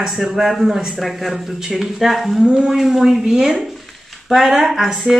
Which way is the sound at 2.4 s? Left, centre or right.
Right.